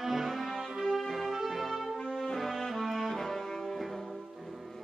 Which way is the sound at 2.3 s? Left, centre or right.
Centre.